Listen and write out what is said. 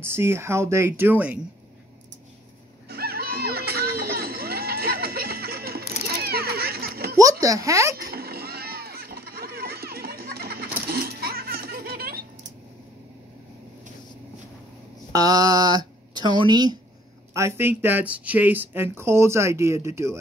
See how they doing. What the heck? Tony, I think that's Chase and Cole's idea to do it.